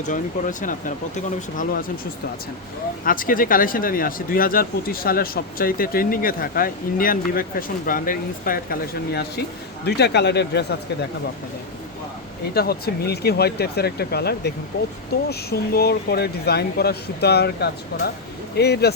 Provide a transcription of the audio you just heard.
Join করেছেন, আপনারা প্রত্যেক অনেক বেশি ভালো আছেন, সুস্থ আছেন। আজকে যে কালেকশনটা নিয়ে আসছি, 2025 সালের সবচাইতে ট্রেন্ডিংয়ে থাকা ইন্ডিয়ান বিবেক ফ্যাশন ব্র্যান্ডের ইন্সপায়ার্ড কালেকশন নিয়ে আসছি। দুইটা কালারের ড্রেস আজকে দেখাবো আপনাদের। এটা হচ্ছে মিল্কি হোয়াইট টাইপসের একটা কালার। দেখুন কত সুন্দর করে ডিজাইন করা, সুতার কাজ করা। এই ড্রেস।